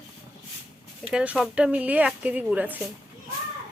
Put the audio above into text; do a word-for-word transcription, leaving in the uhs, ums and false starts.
এখানে সবটা মিলিয়ে এক কেজি গুড় আছে।